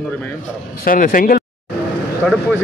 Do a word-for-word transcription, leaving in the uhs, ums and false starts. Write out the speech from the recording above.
முன்னுரிமையும் தரப்படும். சார், இந்த செங்கல் தடுப்பூசி.